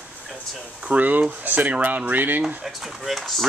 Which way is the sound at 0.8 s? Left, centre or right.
Right.